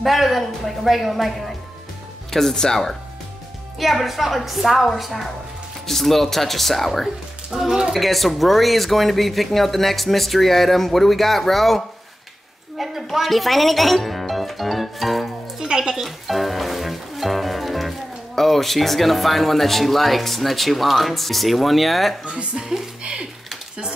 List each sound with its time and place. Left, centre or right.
0.0 s speech: centre
2.3 s speech: centre
3.8 s speech: centre
7.5 s speech: centre
7.9 s speech: centre
15.6 s speech: centre
16.0 s speech: centre
22.2 s speech: right
22.6 s speech: centre